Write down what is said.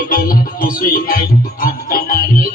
লাভ কিছুই নাই, আড্ডা মারে।